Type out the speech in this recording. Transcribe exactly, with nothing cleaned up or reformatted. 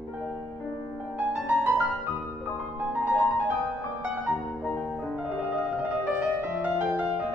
(no speech)